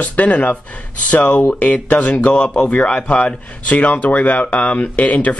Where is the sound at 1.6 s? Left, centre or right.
Left.